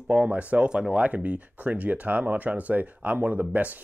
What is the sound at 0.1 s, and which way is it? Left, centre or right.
Speech, right.